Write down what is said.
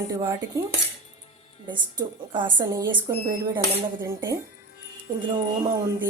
వాటికి బెస్ట్. కాస్త నెయ్యి వేసుకొని వేడివేడి అన్నంలోకి తింటే, ఇందులో ఓమా ఉంది.